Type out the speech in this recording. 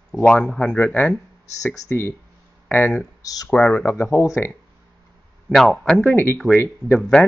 160 and square root of the whole thing. Now, I'm going to equate the value.